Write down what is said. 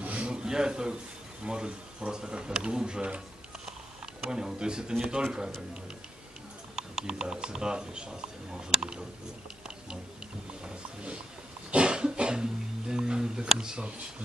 Ну, я это, может, просто как-то глубже понял. То есть это не только как бы какие-то цитаты из шастры, может быть, вот вы сможете раскрыть. Я не до конца.